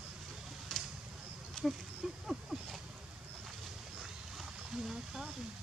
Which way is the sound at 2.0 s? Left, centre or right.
Centre.